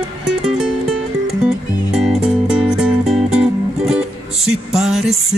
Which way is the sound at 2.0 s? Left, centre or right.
Centre.